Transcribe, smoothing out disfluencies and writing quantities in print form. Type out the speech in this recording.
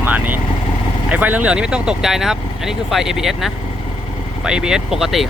มาณนี้ ไอ้ไฟเหลืองๆนี่ไม่ต้องตกใจนะครับ อันนี้คือไฟ ABS นะ ไฟ ABS ปกติ